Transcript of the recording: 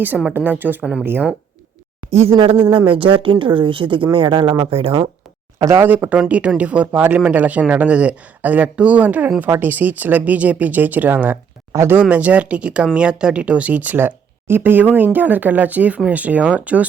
மட்டும்தான் சூஸ் பண்ண முடியும். இது நடந்ததுன்னா மெஜாரிட்டின்ற ஒரு விஷயத்துக்குமே இடம் இல்லாமல் போயிடும். அதாவது இப்போ 2024 பார்லிமெண்ட் எலெக்ஷன் நடந்தது. அதில் 240 சீட்ஸில் பிஜேபி ஜெயிச்சிருக்காங்க. அதுவும் மெஜாரிட்டிக்கு கம்மியாக 32 சீட்ஸில். இப்போ இவங்க இந்தியாவில் இருக்க எல்லா சீஃப் மினிஸ்டரையும் சூஸ்.